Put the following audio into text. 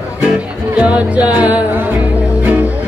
Georgia.